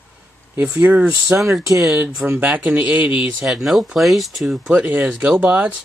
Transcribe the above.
If your son or kid from back in the 80s had no place to put his GoBots,